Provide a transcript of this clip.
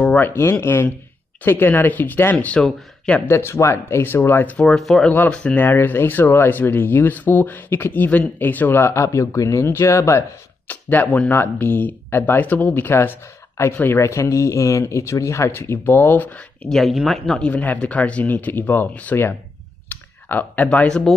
Right in and take another huge damage. So yeah, that's what Acerola is for. For a lot of scenarios, Acerola is really useful. You could even Acerola up your Greninja, but that will not be advisable because I play Rare Candy and it's really hard to evolve. Yeah, you might not even have the cards you need to evolve. So yeah, advisable.